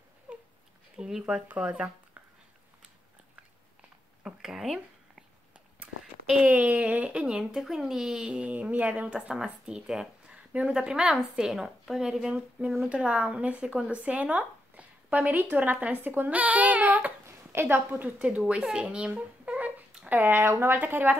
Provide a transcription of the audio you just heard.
Digli qualcosa. Ok. E niente, quindi mi è venuta sta mastite. Mi è venuta prima da un seno, poi mi è venuta nel secondo seno, poi mi è ritornata nel secondo seno e dopo tutti e due i seni. Una volta che è arrivata